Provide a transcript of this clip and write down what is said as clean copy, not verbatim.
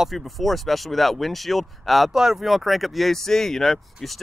Here before, especially with that windshield. But if you want to crank up the AC, you know, you still